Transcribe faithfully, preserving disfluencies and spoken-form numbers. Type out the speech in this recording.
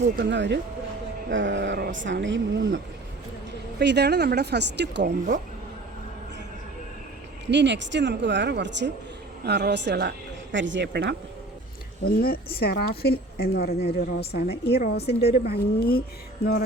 പൂക്കുന്ന ഒരു റോസാണ് ഈ മൂന്നും. അപ്പോൾ ഇതാണ് നമ്മുടെ ഫസ്റ്റ് കോംബോ. ഇനി നെക്സ്റ്റ് നമുക്ക് വേറെ കുറച്ച് റോസുകളെ പരിചയപ്പെടാം. ഒന്ന് സെറാഫിൻ എന്ന് പറഞ്ഞ ഒരു റോസാണ്. ഈ റോസിന്റെ ഒരു ഭംഗി എന്ന് പറഞ്ഞാൽ.